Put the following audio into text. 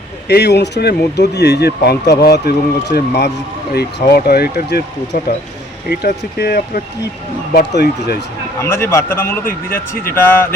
এই অনুষ্ঠানের মধ্য দিয়ে এই যে পান্তা ভাত এবং হচ্ছে মাছ এই খাওয়াটা, এটার যে প্রথাটা, এটা থেকে আপনারা কি বার্তা দিতে চাইছেন? আমরা যে বার্তাটা মূলত দিতে যাচ্ছি, যেটা।